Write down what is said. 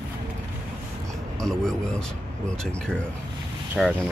On the wheel wells, well taken care of. Tires in.